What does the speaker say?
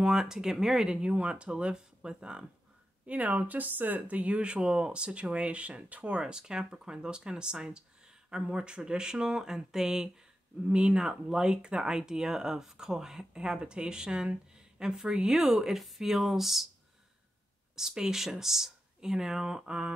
Want to get married and you want to live with them. You know, just the usual situation. Taurus, Capricorn, those kind of signs are more traditional and they may not like the idea of cohabitation. And for you, it feels spacious, you know.